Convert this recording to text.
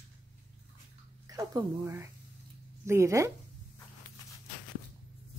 Couple more. Leave it.